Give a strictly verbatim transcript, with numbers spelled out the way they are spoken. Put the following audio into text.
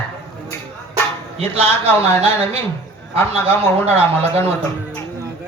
इथला आगाव नाही नाही ना मी आमना गाव उंडाळा आम्हाला गणवत.